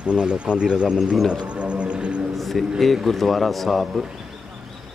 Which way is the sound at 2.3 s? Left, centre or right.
Centre.